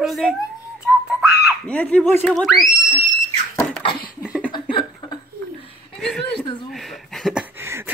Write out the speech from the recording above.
Нет, не бойся, вот. Не слышно звука.